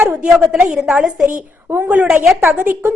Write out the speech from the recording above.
உத்தியோகத்துல இருந்தாலும் சரி, உங்களுடைய தகுதிக்கும்